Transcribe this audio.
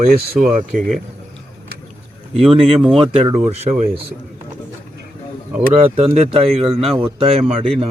ವಯಸ್ಸು ಆಕೆಗೆ, ಇವನಿಗೆ 32 ವರ್ಷ ವಯಸ್ಸು. ಅವರ ತಂದೆ ತಾಯಿಗಳನ್ನ ಒತ್ತಾಯ ಮಾಡಿ.